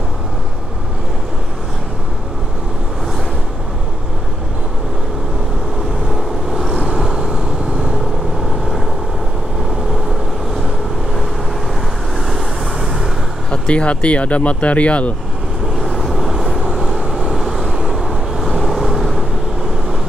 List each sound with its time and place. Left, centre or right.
6.0 s vehicle: centre
12.3 s vehicle: centre
13.5 s speech: left
16.0 s vehicle: centre